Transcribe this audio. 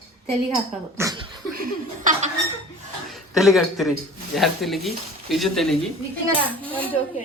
ತಲೆಗೆ ಹಾಕೋದು. ತೆಲಿಗೆ ಹಾಕ್ತೀರಿ? ಯಾರ ತೆಲಿಗಿ? ವಿಜು ತೆಲಿಗಿ.